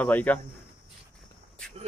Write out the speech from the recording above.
भाई का।